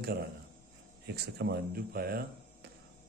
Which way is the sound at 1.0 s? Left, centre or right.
Right.